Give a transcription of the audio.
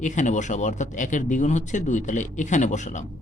এখানে বসাবো, অর্থাৎ একের দ্বিগুণ হচ্ছে 2, তাহলে এখানে বসালাম।